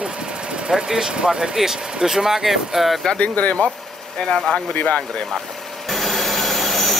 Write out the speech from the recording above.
Het is wat het is. Dus we maken even dat ding erin op en dan hangen we die wagen erin achter.